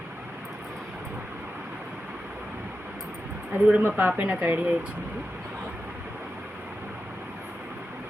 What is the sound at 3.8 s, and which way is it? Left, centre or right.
Speech, right.